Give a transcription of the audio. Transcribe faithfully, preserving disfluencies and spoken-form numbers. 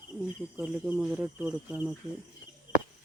കുക്കറിലേക്ക് മുതിര ഇട്ട് കൊടുക്കാം നമുക്ക്.